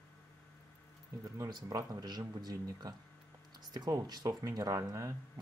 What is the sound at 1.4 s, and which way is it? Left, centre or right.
Speech, right.